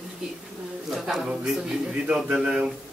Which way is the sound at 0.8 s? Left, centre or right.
Centre.